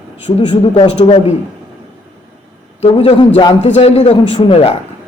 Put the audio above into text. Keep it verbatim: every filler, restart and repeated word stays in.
শুধু শুধু কষ্ট পাবি। তবু যখন জানতে চাইলি তখন শুনে রাখ।